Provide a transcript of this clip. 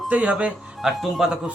করতেই হবে। আর টুম্পা তো খুব।